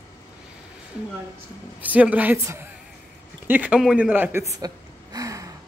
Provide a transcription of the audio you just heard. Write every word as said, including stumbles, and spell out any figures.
Всем нравится. Всем нравится. Никому не нравится.